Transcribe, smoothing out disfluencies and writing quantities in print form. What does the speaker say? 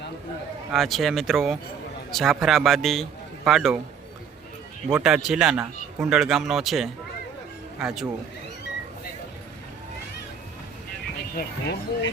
આ છે મિત્રો જાફરાબાદી પાડો, બોટાદ જિલ્લાના કુંડળ ગામનો છે. આ જુઓ.